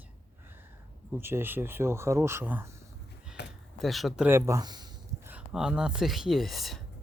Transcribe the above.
Куча ще всього хорошого. Те, що треба. А на цих є.